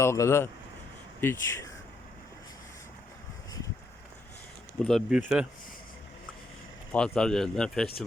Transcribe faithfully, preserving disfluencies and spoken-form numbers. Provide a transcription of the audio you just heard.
Dalgada hiç. Bu da büfe. Pazar yerinden festival.